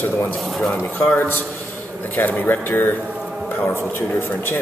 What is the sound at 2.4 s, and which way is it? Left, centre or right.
A man's voice, left.